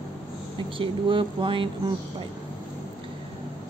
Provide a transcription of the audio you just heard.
Okey, 2.4.